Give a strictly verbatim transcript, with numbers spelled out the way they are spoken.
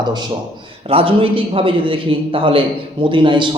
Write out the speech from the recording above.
আদর্শ। রাজনৈতিকভাবে যদি দেখি, তাহলে মদিনায়।